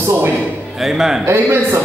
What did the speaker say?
Soul winning. Amen. Amen.